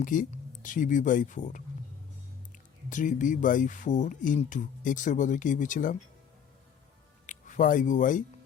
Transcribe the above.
কি? Three b by four, three b by four into এক্সের বদলে কী পেয়েছিলাম? Five Y.